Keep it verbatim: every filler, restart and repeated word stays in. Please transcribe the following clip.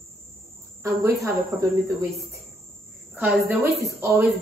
I'm going to have a problem with the waist, because the waist is always